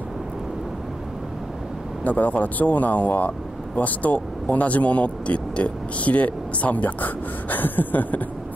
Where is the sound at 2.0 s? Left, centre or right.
Left.